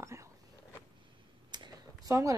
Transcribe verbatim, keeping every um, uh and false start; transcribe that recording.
So I'm gonna